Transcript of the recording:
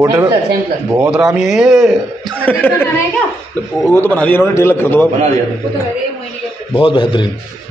Hotel बहुत रामी है ये। वो तो बना दिया इन्होंने, टेलक कर दो आप। बना दिया। बहुत बेहतरीन।